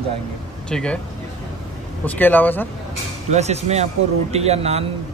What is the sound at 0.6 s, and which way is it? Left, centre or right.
Speech, centre.